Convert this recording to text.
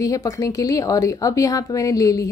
दी है पकने के लिए। और अब यहाँ पे मैंने ले ली।